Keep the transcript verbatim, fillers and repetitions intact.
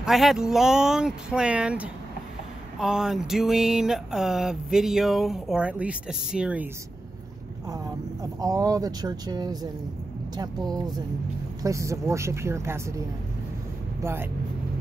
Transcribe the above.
I had long planned on doing a video, or at least a series, um, of all the churches and temples and places of worship here in Pasadena. But